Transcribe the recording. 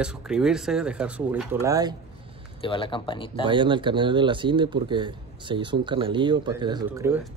Suscribirse, dejar su bonito like. Activar la campanita. Vayan al canal de la Cindy porque se hizo un canalillo para que se suscriban.